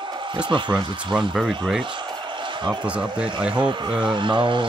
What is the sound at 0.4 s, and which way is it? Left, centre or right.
Speech, right.